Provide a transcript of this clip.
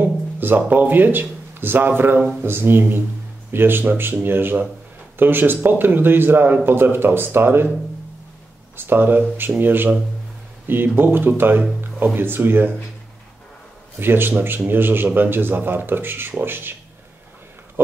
Zapowiedź, zawrę z nimi wieczne przymierze. To już jest po tym, gdy Izrael podeptał stare przymierze i Bóg tutaj obiecuje wieczne przymierze, że będzie zawarte w przyszłości.